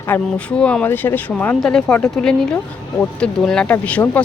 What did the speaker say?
আর মুসুও আমাদের সাথে সমান তালে ফটো তুলে নিল। ওর তো দোলনাটা ভীষণ।